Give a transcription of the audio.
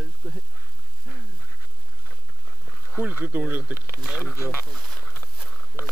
Хули ты-то уже таких вещей делал?